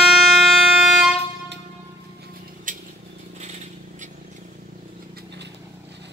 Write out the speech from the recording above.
(no speech)